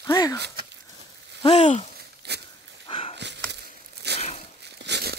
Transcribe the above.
아이고, 아유.